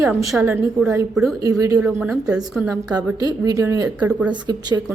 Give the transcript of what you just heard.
అంశాలన్నీ కూడా ఇప్పుడు ఈ వీడియోలో మనం తెలుసుకుందాం. కాబట్టి వీడియోని ఎక్కడ కూడా స్కిప్ చేయకుండా.